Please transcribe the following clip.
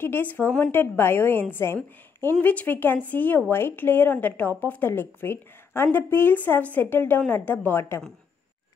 Days fermented bioenzyme, in which we can see a white layer on the top of the liquid and the peels have settled down at the bottom.